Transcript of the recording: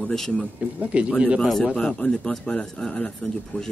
Mauvais chemin. C'est pour ça qu'il dit qu'il ne doit pas On ne pense pas, avoir ça. On ne pense pas à la fin du projet.